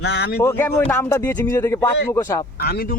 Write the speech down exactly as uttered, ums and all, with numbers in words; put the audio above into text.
না, আমি ওকে আমি ওই নামটা দিয়েছি নিজে থেকে, পাঁচ মুখো সাপ। আমি।